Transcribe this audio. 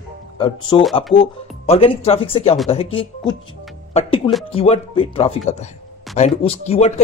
सो आपको organic traffic से क्या होता है कि कुछ पर्टिकुलर कीवर्ड पे ट्रैफिक आता है एंड उस कीवर्ड का।